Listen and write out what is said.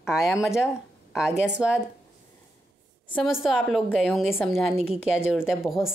आया मज़ा, आ गया स्वाद। समझ तो आप लोग गए होंगे, समझाने की क्या ज़रूरत है। बहुत।